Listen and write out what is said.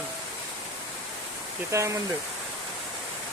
Kita yang mendek.